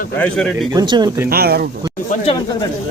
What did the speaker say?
రాజేశ్వర రెడ్డి. కొంచెం.